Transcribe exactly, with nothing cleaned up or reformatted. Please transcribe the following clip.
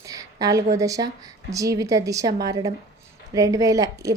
నాలుగో దశ జీవిత దిశ మారడం. రెండు వేల.